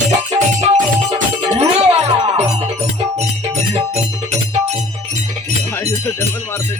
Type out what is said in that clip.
Double मारतोय.